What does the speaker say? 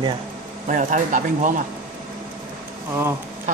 没有，他打边框嘛。哦。